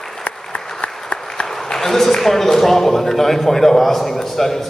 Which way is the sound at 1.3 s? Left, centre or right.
Centre.